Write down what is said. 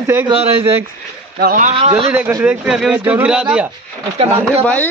Sex हो रहा है, सेक्स। जल्दी देखो, सेक्स करके उसको गिरा दिया। उसका नाम क्या भाई?